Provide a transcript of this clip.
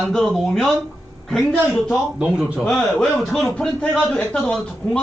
만들어 놓으면 굉장히 좋죠. 너무 좋죠. 네, 왜냐면 그거는 프린트 해가지고 액자도 만들어 공간.